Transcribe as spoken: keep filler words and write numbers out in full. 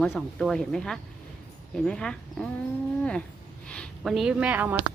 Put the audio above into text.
มาสองตัวเห็นไหมคะ เห็นไหมคะเออ วันนี้แม่เอามา